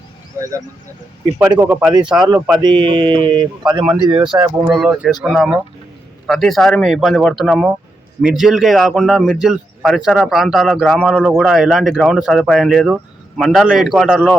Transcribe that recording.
ఇప్పటికి ఒక 10 సార్లు 10 మంది వ్యవసాయ భూములలో చేసుకున్నాము. ప్రతిసారి మేము ఇబ్బంది పడుతున్నాము. మిడ్జిల్కే కాకుండా మిడ్జిల్ పరిసర ప్రాంతాల గ్రామాలలో కూడా ఎలాంటి గ్రౌండ్ సదుపాయం లేదు. మండల హెడ్ క్వార్టర్లో.